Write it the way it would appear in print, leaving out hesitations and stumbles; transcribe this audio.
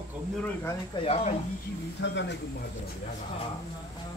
검열을 가니까 야가 21사단에 근무하더라고, 야가.